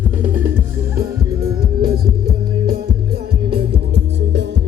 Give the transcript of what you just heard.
ฉันบอกให้รู้ว่าฉันเคยรักใครมาก่อนฉันบอกให้